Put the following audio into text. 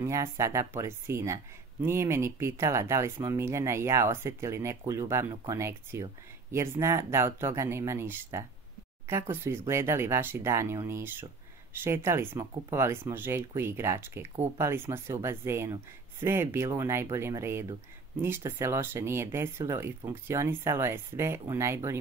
Ja sada pored sina. Nije me ni pitala da li smo Miljana i ja osetili neku ljubavnu konekciju, jer zna da od toga nema ništa. Kako su izgledali vaši dani u Nišu? Šetali smo, kupovali smo Željku igračke, kupali smo se u bazenu, sve je bilo u najboljem redu. Ništa se loše nije desilo i funkcionisalo je sve u najboljim